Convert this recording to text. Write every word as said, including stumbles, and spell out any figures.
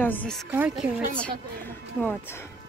Заскакивать. Вот.